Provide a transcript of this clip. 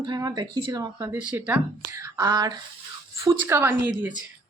ভাঙা দেখিয়েছিলাম আপনাদের সেটা। আর ফুচকা বানিয়ে দিয়েছে।